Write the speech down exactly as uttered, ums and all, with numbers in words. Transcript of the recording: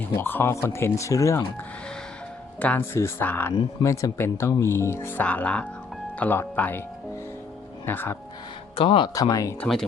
หัวข้อคอนเทนต์ชื่อเรื่อง การสื่อสารไม่จำเป็นต้องมีสาระตลอดไป นะครับ ก็ทำไมทำไมถึง